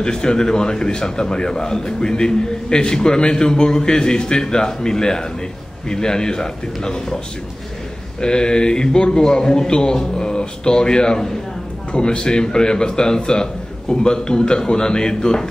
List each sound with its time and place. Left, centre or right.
0.0 s a man's voice: centre
8.2 s a man's voice: left